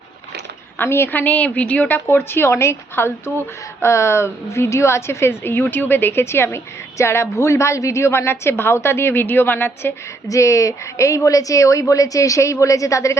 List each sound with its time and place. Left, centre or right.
0.8 s a woman's voice: left
2.0 s a woman's voice: left
10.2 s a woman's voice: left